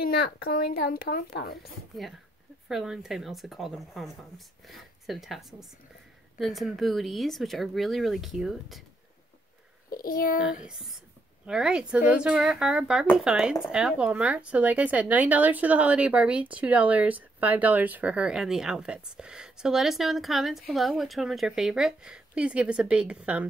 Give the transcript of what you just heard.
Not calling them pom-poms. Yeah. For a long time, Elsa called them pom-poms instead of tassels. And then some booties, which are really, really cute. Yeah. Nice. All right, so those are our Barbie finds at Walmart. So like I said, $9 for the holiday Barbie, $2, $5 for her and the outfits. So let us know in the comments below which one was your favorite. Please give us a big thumbs